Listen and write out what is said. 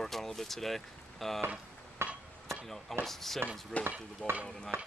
Work on a little bit today. You know, Simmons really threw the ball well tonight.